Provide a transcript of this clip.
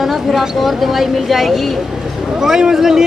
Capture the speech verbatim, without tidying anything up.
ना, फिर आपको और दवाई मिल जाएगी। कोई मसला नहीं।